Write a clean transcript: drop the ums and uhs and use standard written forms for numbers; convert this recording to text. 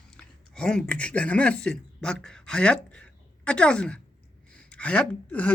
Oğlum güçlenemezsin. Bak hayat, aç ağzını. Hayat.